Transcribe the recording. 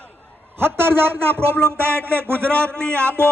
17 જાતના પ્રોબ્લેમ થાય. એટલે ગુજરાતની આબો.